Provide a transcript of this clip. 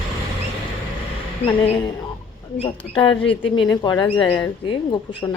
মানে যতটা রীতি মেনে করা যায় আর কি গোপুসোনা।